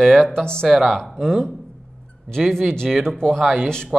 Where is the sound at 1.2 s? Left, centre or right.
Centre.